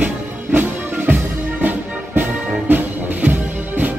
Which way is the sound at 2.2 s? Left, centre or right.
Right.